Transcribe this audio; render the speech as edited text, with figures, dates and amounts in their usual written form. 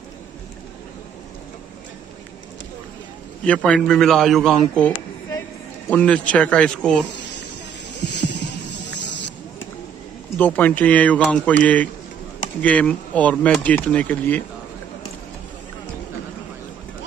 ये पॉइंट भी मिला युगांक को। 19-6 का स्कोर। 2 पॉइंट चाहिए युगांक को ये गेम और मैच जीतने के लिए।